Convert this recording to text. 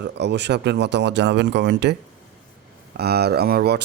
অবশ্যই আপনার মতামত জানাবেন কমেন্টে। আর আমার হোয়াটসঅ্যাপ।